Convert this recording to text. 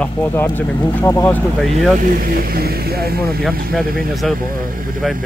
Nachbarorte haben sie mit dem Hubschrauber rausgeholt, weil hier die Einwohner, die haben sich mehr oder weniger selber über die Weinberge.